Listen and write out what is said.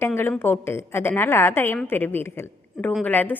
திட்டங்களும் போட்டு அதனால் ஆதாயம் பெறுவீர்கள். இன்று உங்களது.